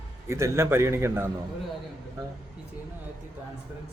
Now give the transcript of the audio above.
ഇതെല്ലാം പരിഗണിക്കണ്ടെന്നോ? ഒരു കാര്യമുണ്ട്, ഈ ചെയ്യുന്ന കാര്യത്തിൽ ട്രാൻസ്പെറൻസി.